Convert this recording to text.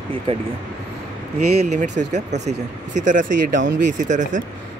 ये कट गया। ये लिमिट स्विच का प्रोसीजर। इसी तरह से ये डाउन भी इसी तरह से।